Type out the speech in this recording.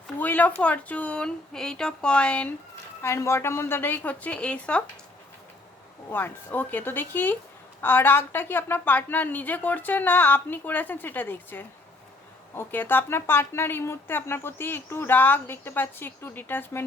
Wheel of Fortune, Eight of Coin and bottom of the deck হচ্ছে S of wands. ওকে, তো দেখি রাগটা কি আপনার পার্টনার নিজে করছে না আপনি করেছেন সেটা দেখছে। ওকে, তো আপনার পার্টনার এই মুহূর্তে আপনার প্রতি একটু রাগ দেখতে পাচ্ছি, একটু ডিটাচমেন্ট।